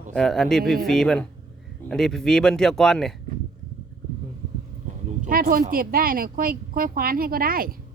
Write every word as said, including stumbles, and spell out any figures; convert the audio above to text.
เอ่ออันที่พี่ฟรีเพิ่น อันที่พี่ฟรีเพิ่นเที่ยวก้อนเนี่ย ถ้าทนเจ็บได้เนี่ยค่อยค่อยคว้านให้ก็ได้